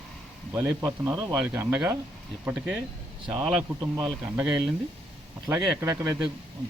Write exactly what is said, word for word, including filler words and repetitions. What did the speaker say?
బలైపోతున్నారో వాళ్ళకి అండగా ఇప్పటికే చాలా కుటుంబాలకు అండగా వెళ్ళింది. అట్లాగే ఎక్కడెక్కడైతే.